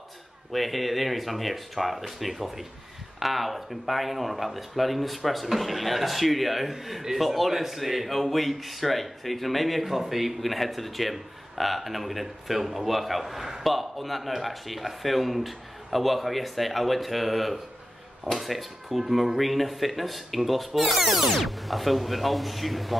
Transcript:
We're here, the only reason I'm here is to try out this new coffee. Al has been banging on about this bloody Nespresso machine at the studio for honestly a week straight. So he's gonna make me a coffee, we're gonna head to the gym, and then we're gonna film a workout. But on that note, actually, I filmed a workout yesterday. I went to, I wanna say it's called Marina Fitness in Gosport. I filmed with an old student of mine.